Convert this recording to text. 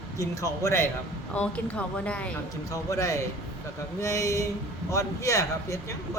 กินข้าวบ่ได้ครับ อ๋อกินข้าวบ่ได้ ครับกินข้าวบ่ได้แล้วก็เมื่อยอ่อนเพลียครับเฮ็ดหยังบ่